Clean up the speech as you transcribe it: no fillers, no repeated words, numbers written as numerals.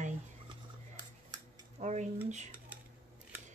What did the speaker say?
Orange.